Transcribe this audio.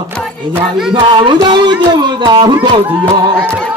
Yaa bifa muta muta muta hurkootiyoo.